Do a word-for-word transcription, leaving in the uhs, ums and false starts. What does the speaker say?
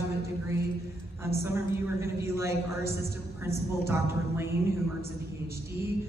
Degree. Um, some of you are gonna be like our assistant principal, Doctor Lane, who earns a P H D.